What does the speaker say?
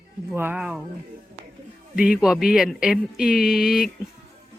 ว้าว ดีกว่า B&M อีก